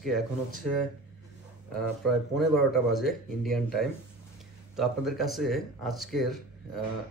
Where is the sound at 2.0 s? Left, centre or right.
Centre.